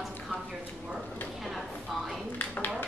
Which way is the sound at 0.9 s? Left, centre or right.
Centre.